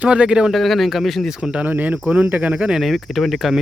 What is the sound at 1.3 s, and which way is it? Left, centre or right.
Speech, right.